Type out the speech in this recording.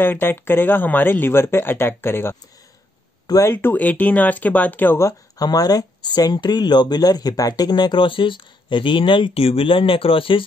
Attack करेगा? हमारे liver पे अटैक करेगा। 12 to 18 hours के बाद क्या होगा? हमारे centrilobular hepatic necrosis, renal tubular necrosis।